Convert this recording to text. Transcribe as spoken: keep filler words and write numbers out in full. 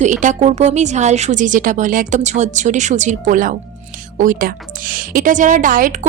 তো এটা করব আমি ঝাল সুজি যেটা বলে, একদম ঝরঝরে সুজির পোলাও, ওইটা। এটা যারা ডায়েট।